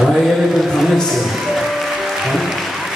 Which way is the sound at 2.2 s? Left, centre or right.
Centre.